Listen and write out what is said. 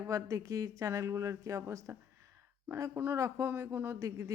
একবার দেখি চ্যানেলগুলোর কী অবস্থা, মানে কোনো রকমই কোনো দিক দিয়ে।